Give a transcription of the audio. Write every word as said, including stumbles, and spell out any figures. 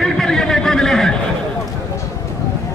पर यह मौका मिला है।